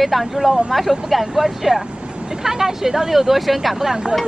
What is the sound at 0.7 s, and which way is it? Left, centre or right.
Speech, centre.